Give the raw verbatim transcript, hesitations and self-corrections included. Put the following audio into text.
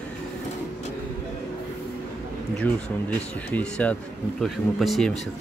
Джус он двести шестьдесят, не то, что мы по семьдесят.